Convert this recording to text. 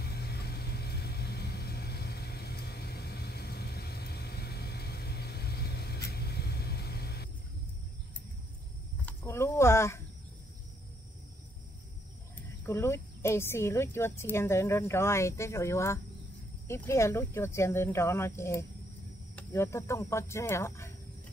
Cú lú AC lúc cho tiền đến rồi rồi tới rồi qua ít bia lúc cho tiền đến đó nó chỉ vô tôi tông bao chơi á.